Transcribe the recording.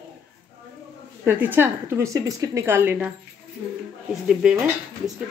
प्रतीक्षा तुम इससे बिस्किट निकाल लेना, इस डिब्बे में बिस्किट।